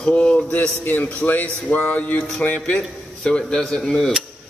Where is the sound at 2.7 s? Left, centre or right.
Left.